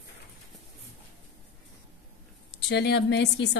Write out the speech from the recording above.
चलें अब मैं इसकी।